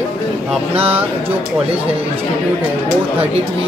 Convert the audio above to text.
अपना जो कॉलेज है, इंस्टीट्यूट है, वो 32।